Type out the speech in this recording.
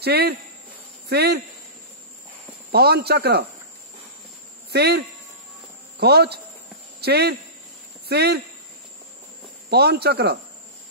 चीर सिर पवन चक्र। सिर खोज चीर सिर पवन चक्र।